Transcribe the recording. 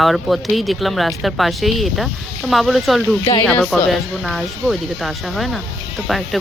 যাওয়ার পথেই দেখলাম রাস্তার পাশেই এটা। তো মা বলে চল ঢুকি, আবার কবে আসবো না আসবো, ওইদিকে তো আসা হয় না। তো পার্কটা।